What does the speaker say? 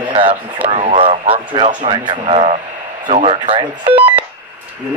Pass through Brookfield so we can build our train.